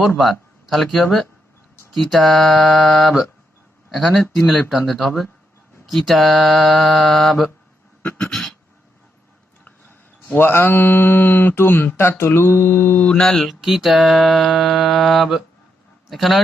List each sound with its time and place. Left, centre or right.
0.2 s speech: centre
1.9 s music: centre
10.3 s speech: left
13.1 s mantra: centre
13.5 s music: centre
16.0 s a man's voice: centre